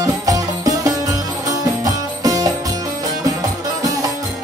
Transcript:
(no speech)